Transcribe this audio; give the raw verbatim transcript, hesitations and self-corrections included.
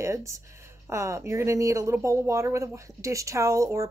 Kids. Um, you're gonna need a little bowl of water with a dish towel or a